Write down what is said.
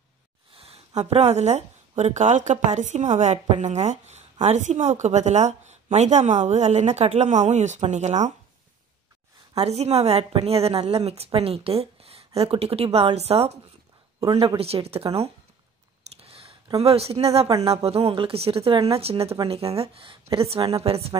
அப்புறம் அதில் ஒரு 1/4 கப் அரிசி மாவை ஆட் பண்ணுங்கள். அரிசி மாவுக்கு பதிலாக மைதா மாவு இல்லைன்னா கடலை மாவும் யூஸ் பண்ணிக்கலாம். அரிசி மாவை ஆட் பண்ணி அதை நல்லா மிக்ஸ் பண்ணிவிட்டு அதை குட்டி குட்டி பால்ஸாக உருண்டை பிடிச்சி எடுத்துக்கணும். ரொம்ப சின்னதாக பண்ணால் போதும். உங்களுக்கு சிறிது வேணுன்னா சின்னது பண்ணிக்கோங்க, பெருசு வேணால் பெருசு.